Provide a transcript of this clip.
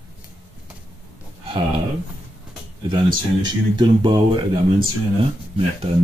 Have. إذا نسينا شيء نقدر نباوع، إذا ما نسينا ما يحتاج.